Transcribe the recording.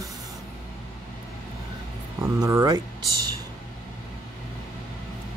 On the right.